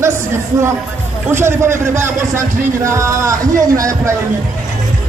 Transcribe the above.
Na sinifoɔ, wohwɛ nnipa bebrebe a yɛbɔ santene nyinaa, ɛnyɛ yɛn nyinaa yɛkora yɛn ni.